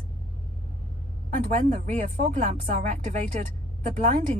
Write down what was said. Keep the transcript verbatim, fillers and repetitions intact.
And when the rear fog lamps are activated, the blinding